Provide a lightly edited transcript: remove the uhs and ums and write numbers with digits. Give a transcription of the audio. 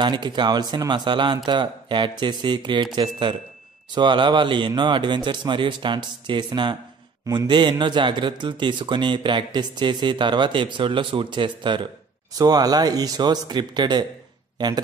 దానికి కావాల్సిన మసాలా అంతా యాడ్ చేసి క్రియేట్ చేస్తారు. సో అలా వాళ్ళు ఎన్నో అడ్వెంచర్స్ మరియు స్టంట్స్ చేసిన ముందే ఎన్నో జాగ్రత్తలు తీసుకుని ప్రాక్టీస్ చేసి తర్వాత ఎపిసోడ్లో షూట్ చేస్తారు. సో అలా ఈ షో స్క్రిప్టెడే.